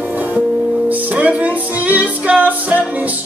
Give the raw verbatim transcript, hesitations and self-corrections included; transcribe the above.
San Francisco set me.